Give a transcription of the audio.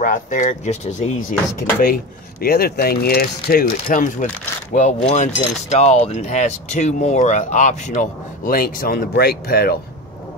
Right there, just as easy as can be. The other thing is, too, it comes with, well, one's installed and has two more optional links on the brake pedal.